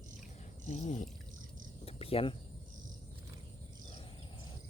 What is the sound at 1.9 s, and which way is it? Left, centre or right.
Cricket, left.